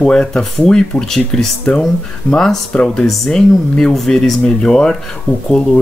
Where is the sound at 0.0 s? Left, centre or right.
Centre.